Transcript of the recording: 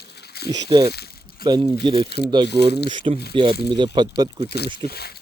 İşte ben Giresun'da görmüştüm. Bir abimize pat pat götürmüştük.